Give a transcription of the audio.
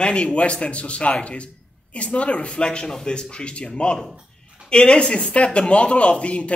Many Western societies is not a reflection of this Christian model. It is instead the model of the